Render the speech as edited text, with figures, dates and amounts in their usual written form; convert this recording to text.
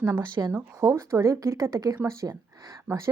На машину, Холмс створив кілька таких машин.